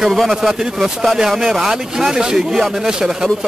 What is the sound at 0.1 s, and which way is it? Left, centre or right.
Speech, centre.